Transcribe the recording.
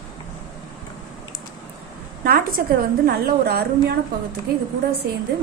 நாட்டு சக்கரை வந்து நல்ல ஒரு அருமையான பதத்துக்கு இது கூட சேர்ந்து.